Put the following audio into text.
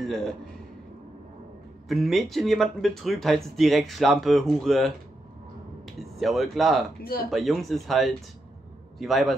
Wenn ein Mädchen jemanden betrügt, heißt es direkt Schlampe, Hure. Ist ja wohl klar. Ja. Und bei Jungs ist halt, die Weiber